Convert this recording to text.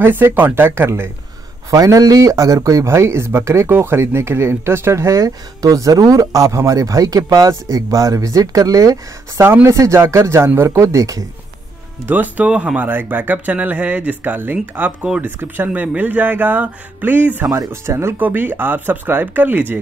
भाई से कांटेक्ट कर ले। फाइनली अगर कोई भाई इस बकरे को ख़रीदने के लिए इंटरेस्टेड है तो ज़रूर आप हमारे भाई के पास एक बार विज़िट कर ले, सामने से जाकर जानवर को देखे। दोस्तों, हमारा एक बैकअप चैनल है जिसका लिंक आपको डिस्क्रिप्शन में मिल जाएगा। प्लीज़ हमारे उस चैनल को भी आप सब्सक्राइब कर लीजिए।